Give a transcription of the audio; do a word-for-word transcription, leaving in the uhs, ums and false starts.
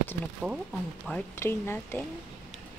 Ito na po ang part three natin.